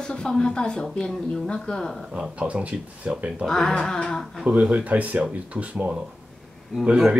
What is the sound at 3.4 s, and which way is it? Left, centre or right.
Speech, centre.